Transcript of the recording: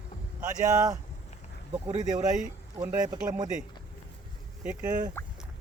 आज या बकोरी देवराई वनराई प्रकल्पामध्ये एक.